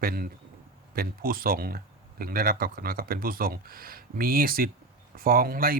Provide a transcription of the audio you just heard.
เป็นผู้ส่งถึงได้รับกลับคืนมาก็เป็นผู้ส่ง มีสิทธิ์ฟ้องไล่